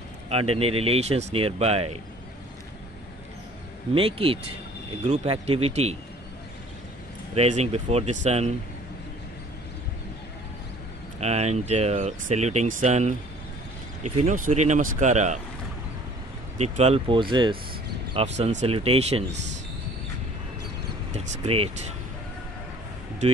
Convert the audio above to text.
And any relations nearby. Make it a group activity, raising before the sun and saluting sun. If you know Surya Namaskara, the 12 poses of sun salutations, that's great. Do